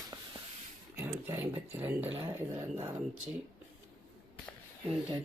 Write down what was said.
252இல் இதிலேருந்து ஆரம்பித்து.